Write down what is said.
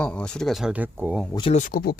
수리가 잘 됐고, 오실로스코프